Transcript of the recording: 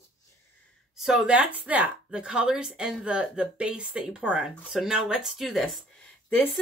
So that's that, the colors and the base that you pour on. So now let's do this. This